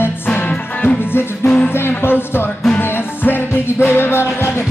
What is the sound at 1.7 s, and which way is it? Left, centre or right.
Music, left.